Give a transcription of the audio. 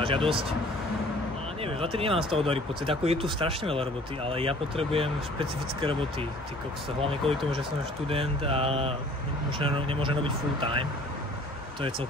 Žiadosť. A neviem, zatiaľ nemám z toho dobrý pocit. Ako je tu strašne veľa roboty, ale ja potrebujem špecifické roboty, ty kokso, hlavne kvôli tomu, že som študent a nemôžem robiť full time. To je celkom.